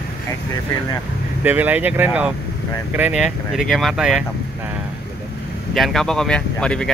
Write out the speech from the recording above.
X-Devil-nya. Devil lainnya keren nggak Om? Keren. Keren ya. Keren. Jadi kayak mata ya. Mantap. Nah, gitu. Jangan kapok Om ya, modifikasi.